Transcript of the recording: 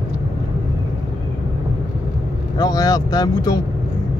Alors regarde, t'as un bouton.